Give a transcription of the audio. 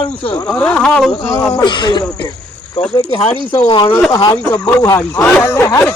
છે. અરે હાળું છે અમરભાઈ તો. ટોમેટી હારી છે, ઓણો તો હારી છે, બહુ હારી છે. એટલે.